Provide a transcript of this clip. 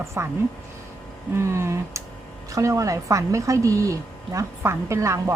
ฝัน เขาเรียกว่าอะไรฝันไม่ค่อยดีนะฝันเป็นลางบอก